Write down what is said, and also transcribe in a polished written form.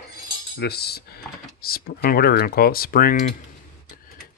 This, whatever you want to call it, spring.